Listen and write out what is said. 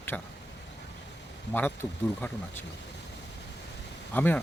একটা মারাত্মক দুর্ঘটনা ছিল। আমি।